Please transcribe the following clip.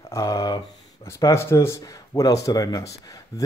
Asbestos. What else did I miss?